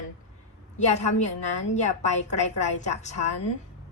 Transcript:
อย่าทำอย่างนั้น อย่าไปไกลๆจากฉัน